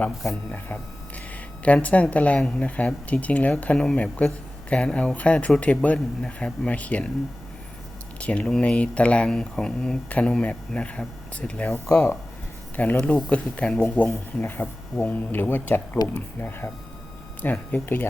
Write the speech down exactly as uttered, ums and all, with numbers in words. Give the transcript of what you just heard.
ร้อมกันนะครับ การสร้างตารางนะครับ จริงๆแล้ว Karnaugh Map ก็คือการเอาค่า truth table นะครับ มาเขียน เขียนลงในตารางของ Karnaugh Map นะครับ เสร็จแล้วก็ การลดรูปก็คือการวงวงนะครับ วงหรือว่าจัดกลุ่มนะครับ อ่ะยกตัวอย่าง